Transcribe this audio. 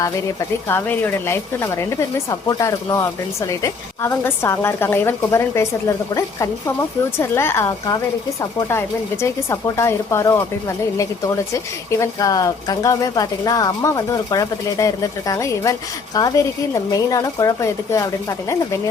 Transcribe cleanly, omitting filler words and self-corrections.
காவேரியை பற்றி, காவேரியோட லைஃப்க்கு நம்ம ரெண்டு பேருமே சப்போர்ட்டாக இருக்கணும் அப்படின்னு சொல்லிட்டு அவங்க ஸ்ட்ராங்காக இருக்காங்க. ஈவன் குமரன் பேசுறதுல இருந்து கூட கன்ஃபார்மாக ஃபியூச்சரில் காவேரிக்கு சப்போர்ட்டாக, ஐ மீன் விஜய்க்கு சப்போர்ட்டாக இருப்பாரோ அப்படின்னு வந்து இன்னைக்கு தோணுச்சு. ஈவன் கங்காவுமே பார்த்தீங்கன்னா அம்மா வந்து ஒரு குழப்பத்திலே தான் இருந்துட்டு இருக்காங்க. ஈவன் காவேரிக்கு இந்த மெயினான குழப்பம் எதுக்கு அப்படின்னு பார்த்தீங்கன்னா இந்த வெண்ணிலா.